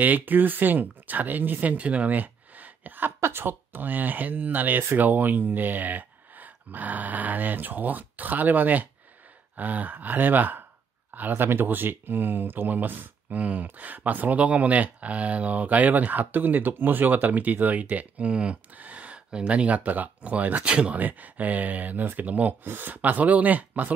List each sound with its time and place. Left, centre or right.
0.0 s speech: right
3.2 s a sound: right
3.4 s speech: right